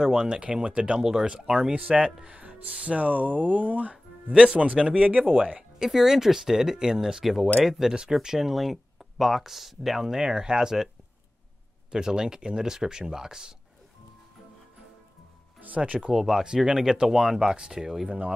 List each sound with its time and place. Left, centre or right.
0.0 s speech: right
3.9 s speech: centre
4.6 s speech: right
5.6 s speech: centre
11.9 s speech: centre
15.8 s speech: right
16.1 s speech: centre